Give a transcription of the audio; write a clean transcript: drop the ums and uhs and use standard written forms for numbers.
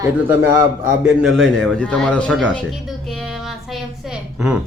એટલે તમે આ બેનને લઈને આવ્યા જે તમારા સગા છે. મેં કીધું કે આ સાહેબ છે.